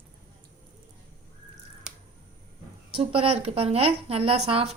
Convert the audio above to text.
சூப்பராக இருக்குது பாருங்கள், நல்லா சாஃப்ட்.